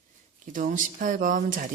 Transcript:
기동 18번 자리.